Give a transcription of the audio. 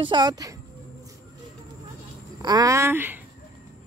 South. Ah.